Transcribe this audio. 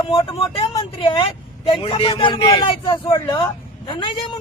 मोठमोठे मंत्री आहेत, त्यांच्याबद्दल बोलायचं सोडलं, धनंजय.